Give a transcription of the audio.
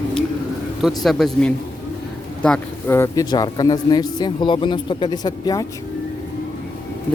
Тут все без змін. Так, піджарка на знижці, Глобино 155.